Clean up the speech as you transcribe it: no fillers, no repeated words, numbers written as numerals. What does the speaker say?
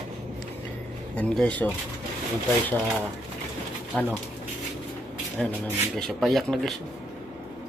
Yan guys, oh. Doon tayo sa ano. Ayun na naman guys, oh. Payak na guys, oh.